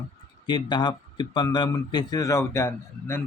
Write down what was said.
ते 10 ते 15 मिनिट तसेच राहू द्या. नंतर.